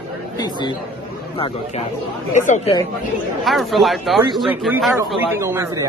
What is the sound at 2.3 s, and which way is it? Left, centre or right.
Speech, left.